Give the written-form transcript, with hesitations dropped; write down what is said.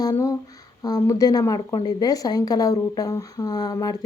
ನಾನು ಮುದ್ದೆನ ಮಾಡ್ಕೊಂಡಿದ್ದೆ. ಸಾಯಂಕಾಲ ಅವರು ಊಟ ಮಾಡ್ತಿದ್ರು.